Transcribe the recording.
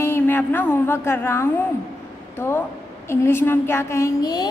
नहीं, मैं अपना होमवर्क कर रहा हूँ। तो इंग्लिश में हम क्या कहेंगे?